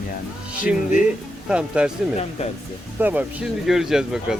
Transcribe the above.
Yani. Şimdi tam tersi mi? Tam tersi. Tamam, şimdi göreceğiz bakalım.